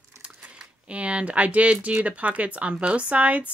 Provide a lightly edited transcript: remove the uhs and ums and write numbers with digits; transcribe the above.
And I did do the pockets on both sides.